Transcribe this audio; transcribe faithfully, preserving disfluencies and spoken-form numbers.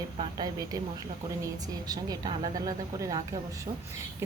পাটায় বেটে মশলা করে নিয়েছি একসঙ্গে। এটা আলাদা আলাদা করে রাখে অবশ্য।